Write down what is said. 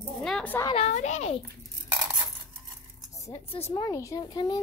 Been outside all day. Since this morning, she hasn't come in.